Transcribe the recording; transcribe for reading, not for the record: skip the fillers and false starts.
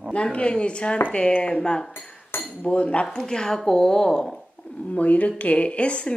남편이 저한테 막 뭐 나쁘게 하고 뭐 이렇게 했으면.